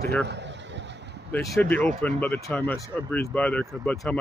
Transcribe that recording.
Here. They should be open by the time I breeze by there, because by the time